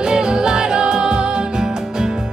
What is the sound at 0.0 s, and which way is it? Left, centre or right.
Music, right.